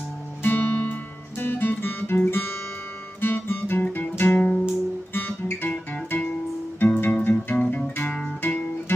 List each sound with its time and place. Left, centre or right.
0.4 s music: left
5.1 s guitar: left
6.8 s music: left
8.4 s guitar: left